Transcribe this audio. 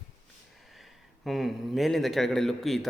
ಮೇಲಿಂದ ಕೆಳಗಡೆ ಲುಕ್ಕು ಈ ಥರ.